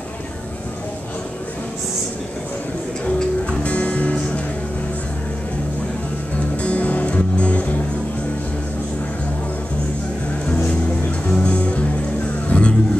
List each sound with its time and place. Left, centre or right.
3.2 s music: left
6.3 s music: left
11.1 s music: left